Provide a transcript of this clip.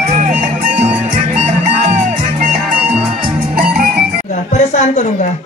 परेशान करूंगा।